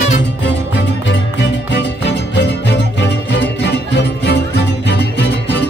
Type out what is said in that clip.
(no speech)